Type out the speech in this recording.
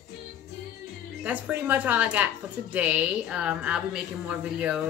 That's pretty much all I got for today. I'll be making more videos.